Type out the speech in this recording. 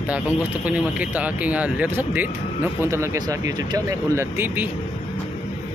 At kung gusto po niyo makita aking latest update, no, punta lang kayo sa aking YouTube channel, Unlad TV.